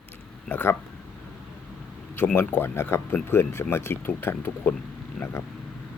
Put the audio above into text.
นะครับ ชมกันก่อนนะครับ เพื่อนๆสมาชิกทุกท่านทุกคนนะครับ